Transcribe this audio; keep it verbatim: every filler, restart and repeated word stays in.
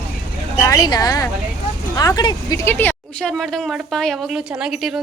ಗಾಳಿನಾ ಆ ಕಡೆ ಬಿಟ್ಕಿಟ್ಟಿ. ಹುಷಾರ್ ಮಾಡ್ದಂಗೆ ಮಾಡಪ್ಪ, ಯಾವಾಗಲೂ ಚೆನ್ನಾಗಿಟ್ಟಿರು.